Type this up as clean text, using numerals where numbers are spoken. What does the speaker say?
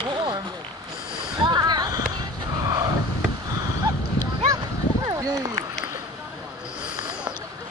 Warm. Yay.